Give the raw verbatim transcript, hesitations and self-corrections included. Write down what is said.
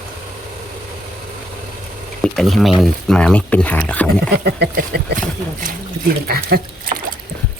อุ๊ยอันนี้ทำไมมันมาไม่เป็นทางกับเขาเนี่ย ตีลังกา